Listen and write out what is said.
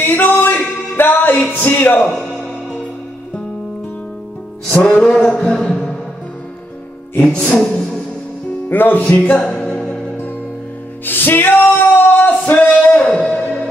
広い大地のその中いつの日か幸せ。